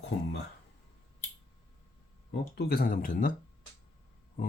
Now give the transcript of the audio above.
콤마. 어? 또 계산 잘못했나?